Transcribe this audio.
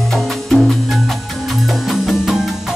(no speech)